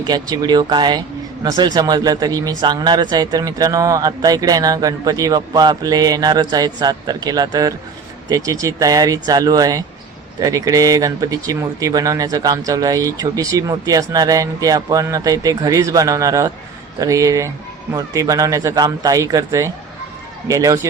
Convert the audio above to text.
की आजची व्हिडिओ काय आहे. नसेल समजलं तरी मी सांगणारच आहे. तर मित्रांनो, आत्ता इकडे आहे ना गणपती बाप्पा आपले येणारच आहेत 7 तारखेला, तर त्याची तयारी चालू आहे. तर इकडे गणपतीची मूर्ती बनवण्याचं काम चालू आहे. ही छोटीशी मूर्ती असणार आहे आणि ते आपण आता इथे घरीच बनवणार आहोत. तर हे मूर्ती बनवण्याचं काम ताई करते. गेल्या वर्षी.